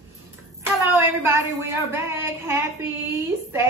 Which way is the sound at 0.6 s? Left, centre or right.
Centre.